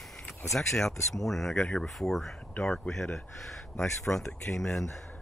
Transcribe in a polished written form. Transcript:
I was actually out this morning. I got here before dark. We had a nice front that came in.